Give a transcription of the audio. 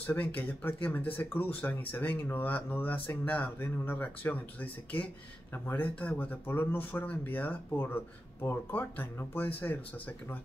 Se ven que ellas prácticamente se cruzan y se ven y no hacen nada, no tienen ninguna reacción. Entonces dice que las mujeres estas de waterpolo no fueron enviadas por Cortine, no puede ser, o sea, que no.